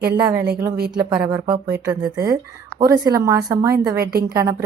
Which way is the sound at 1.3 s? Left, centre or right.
Centre.